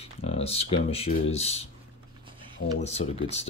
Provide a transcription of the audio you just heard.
Skirmishers, all this sort of good stuff.